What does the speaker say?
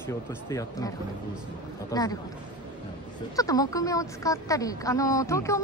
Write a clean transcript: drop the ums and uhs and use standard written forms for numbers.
しようとしてやったのがこのブースの佇まいなんです。ちょっと木目を使ったり、東京。